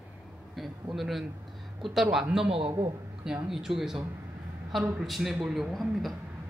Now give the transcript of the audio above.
예, 오늘은 꾸따로 안 넘어가고 그냥 이쪽에서 하루를 지내보려고 합니다.